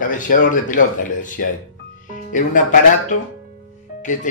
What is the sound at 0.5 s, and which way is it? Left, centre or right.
A man's voice, left.